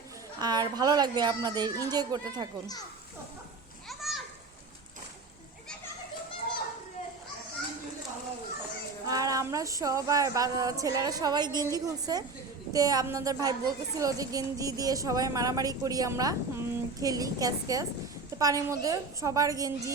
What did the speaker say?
আর ভালো লাগবে আপনাদের, এনজয় করতে থাকুন। আর আমরা সবাই ছেলেরা সবাই গেঞ্জি খুলছে। তে আপনাদের ভাই বলতেছিল যে গেঞ্জি দিয়ে সবাই মারামারি করি, আমরা খেলি ক্যাচ ক্যাচ। তো পানির মধ্যে সবার গেঞ্জি।